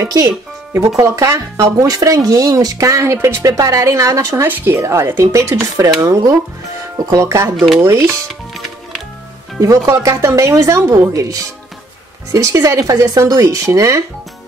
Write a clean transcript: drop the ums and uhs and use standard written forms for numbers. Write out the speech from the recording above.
Aqui eu vou colocar alguns franguinhos, carne, para eles prepararem lá na churrasqueira. Olha, tem peito de frango, vou colocar dois. E vou colocar também uns hambúrgueres. Se eles quiserem fazer sanduíche, né?